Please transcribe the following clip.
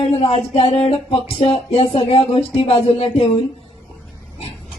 राजकारण, पक्ष या सगळ्या गोष्टी बाजूला ठेवून.